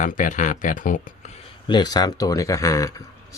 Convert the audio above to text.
85 86 เลข 3 ตัวนี่ก็5